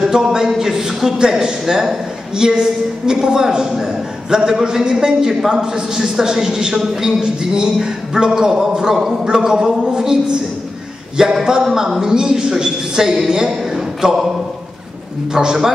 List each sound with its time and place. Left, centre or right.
0.0 s a man's voice: centre
15.3 s a man's voice: centre